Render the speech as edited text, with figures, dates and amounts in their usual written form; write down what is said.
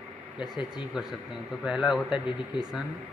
कैसे अचीव कर सकते हैं। तो पहला होता है डेडिकेशन।